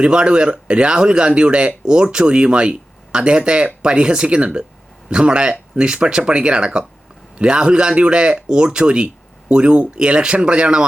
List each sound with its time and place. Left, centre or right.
0.0 s speech: centre